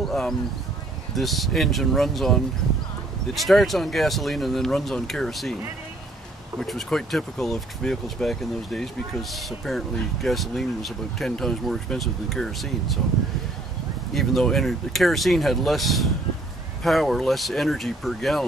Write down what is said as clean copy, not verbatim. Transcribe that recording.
This engine runs on, it starts on gasoline and then runs on kerosene, which was quite typical of vehicles back in those days because apparently gasoline was about 10 times more expensive than kerosene. So even though kerosene had less power, less energy per gallon,